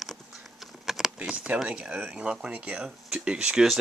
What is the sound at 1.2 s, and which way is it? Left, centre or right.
Speech, right.